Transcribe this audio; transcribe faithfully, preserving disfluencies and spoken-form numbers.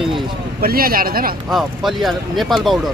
पलिया जा रहे थे ना? हाँ, पलिया, नेपाल बॉर्डर।